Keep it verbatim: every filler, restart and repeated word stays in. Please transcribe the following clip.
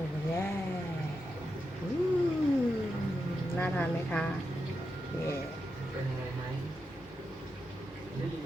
เย้ อืมน่าทานไหมคะ เย้ เป็นอะไรไหม ได้ยิน